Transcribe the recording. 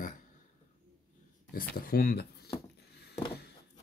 esta funda.